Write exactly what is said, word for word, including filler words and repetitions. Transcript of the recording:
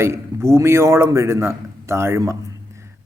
ഭൂമിയോളം വീഴുന്ന താഴ്മ.